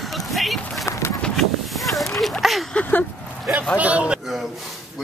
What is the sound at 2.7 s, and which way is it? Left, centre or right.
Speech, left.